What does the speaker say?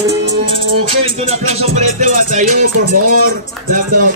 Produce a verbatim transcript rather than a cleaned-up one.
Gente, un aplauso para este batallón, por favor. Dando.